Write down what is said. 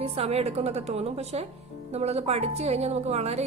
സമയം എടുക്കുന്നൊക്കെ തോന്നും, പക്ഷെ നമ്മളത് പഠിച്ചു കഴിഞ്ഞാൽ നമുക്ക് വളരെ